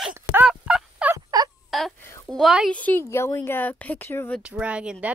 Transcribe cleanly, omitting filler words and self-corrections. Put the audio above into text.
Why is she yelling at a picture of a dragon? That